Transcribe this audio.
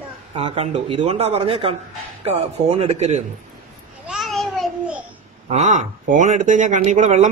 ആ കണ്ടു. ഇതുകൊണ്ടാ പറഞ്ഞ ഫോൺ എടുക്കരുതെന്ന്. ആ ഫോൺ എടുത്തു കഴിഞ്ഞാൽ കണ്ണി കൂടെ വെള്ളം.